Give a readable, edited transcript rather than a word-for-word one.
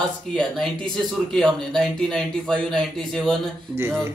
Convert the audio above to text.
किया, 90 से शुरू किया हमने, 90, 95, 97। जी।